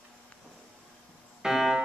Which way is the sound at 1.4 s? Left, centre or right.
Centre.